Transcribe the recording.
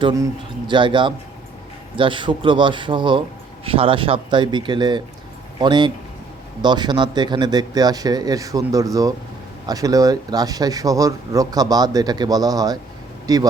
জায়গা, যা শুক্রবার সহ সারা সপ্তাহে বিকেলে অনেক দর্শনার্থী এখানে দেখতে আসে। এর সৌন্দর্য আসলে রাজশাহী শহর রক্ষা বাঁধ এটাকে বলা হয়। টিবা।